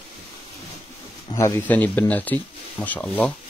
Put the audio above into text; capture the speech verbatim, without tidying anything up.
هذه ثاني بناتي ما شاء الله.